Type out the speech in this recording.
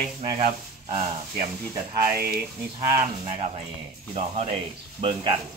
นะครับ เตรียมที่จะถ่ายนิทานนะครับ ให้พี่น้องเฮาได้เบิ่งกัน